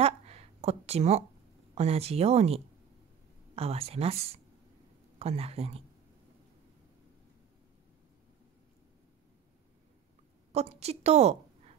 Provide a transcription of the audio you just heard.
こっちも同じように合わせます。こんな風に。こっちと